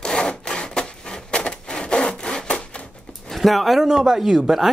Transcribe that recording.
Now, I don't know about you, but I